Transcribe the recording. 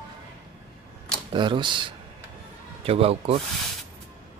Terus coba ukur.